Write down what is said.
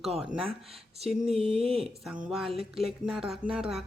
ก่อนนะ ชิ้นนี้สังวาลเล็กๆ น่ารักน่ารัก